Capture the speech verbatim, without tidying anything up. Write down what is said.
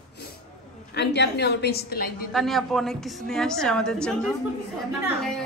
Aunty আপনি আমার পেজতে like দিন। তানি আপু অনেক কিছু নিয়ে আসছে আমাদের জন্য।